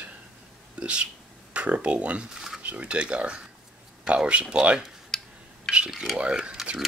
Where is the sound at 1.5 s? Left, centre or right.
Right.